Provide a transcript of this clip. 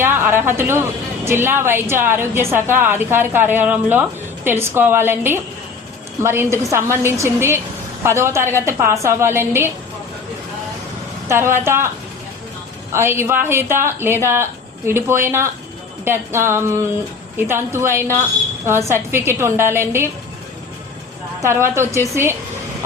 అర్హతలు జిల్లా వైద్య ఆరోగ్య శాఖ అధికార కార్యాలయంలో తెలుసుకోవాలండి. మరి ఇందుకు సంబంధించింది 10వ తరగతి పాస్ అవ్వాలండి. తర్వాత వివాహిత లేదా విడిపోయిన డెత్ వితంతు అయిన సర్టిఫికెట్ ఉండాలండి. తర్వాత వచ్చేసి.